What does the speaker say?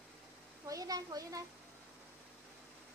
Ngồi yên đây, ngồi yên đây.